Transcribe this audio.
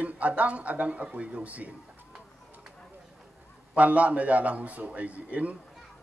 Adang adang akoi jousen panlahna jal a hung soh ahi jeh in,